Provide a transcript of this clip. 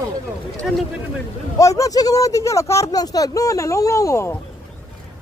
Oi, blo sekim wanem tingting lo kar blo em stap, blo wanem, longlong o?